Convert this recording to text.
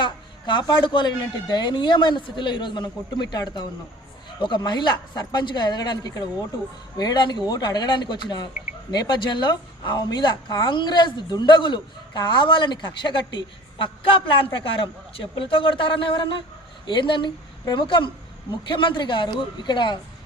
కాపాడుకోలేనటువంటి దయనీయమైన స్థితిలో ఈరోజు మనం కొట్టుమిట్టాడుతూ ఉన్నాం. ఒక మహిళ సర్పంచ్గా ఎదగడానికి, ఇక్కడ ఓటు వేయడానికి, ఓటు అడగడానికి వచ్చిన నేపథ్యంలో ఆమె మీద కాంగ్రెస్ దుండగులు కావాలని కక్ష కట్టి పక్కా ప్లాన్ ప్రకారం చెప్పులతో కొడతారన్న ఎవరన్నా? ఏందని ప్రముఖ ముఖ్యమంత్రి గారు ఇక్కడ